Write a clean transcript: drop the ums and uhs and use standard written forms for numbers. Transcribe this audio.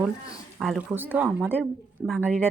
আলু পোস্ত আমাদের বাঙালিরা।